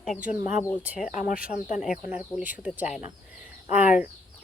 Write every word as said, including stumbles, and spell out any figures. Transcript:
একজন মা বলছে, আমার সন্তান এখন আর পুলিশ হতে চায় না। আর।